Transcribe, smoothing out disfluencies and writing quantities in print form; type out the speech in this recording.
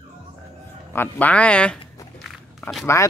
អត់បាយអត់បាយ។